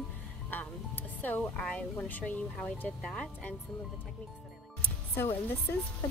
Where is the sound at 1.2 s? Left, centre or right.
Left.